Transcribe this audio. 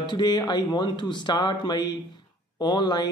Today I want to start my online.